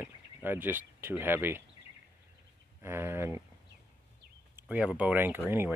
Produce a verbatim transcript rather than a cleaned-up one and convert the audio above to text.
That's just too heavy. And we have a boat anchor anyway.